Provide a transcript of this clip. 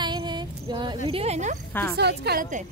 आहे, व्हिडिओ आहे ना? हा. ती सहज काढत आहे.